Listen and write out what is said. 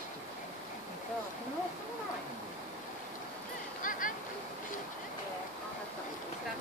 Oh my God, can I have some of that? Yeah, I'll have something.